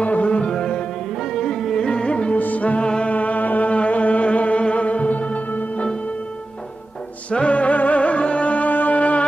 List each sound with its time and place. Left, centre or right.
0.0 s music: left
0.5 s music: centre
2.3 s music: left
7.2 s music: left